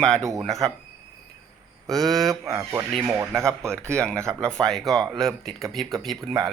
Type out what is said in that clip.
มาดูนะครับ ปึ๊บกดรีโมทนะครับ เปิดเครื่องนะครับ แล้วไฟก็เริ่มติดกระพริบกระพริบขึ้นมา